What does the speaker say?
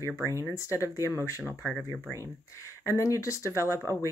Your brain instead of the emotional part of your brain. And then you just develop a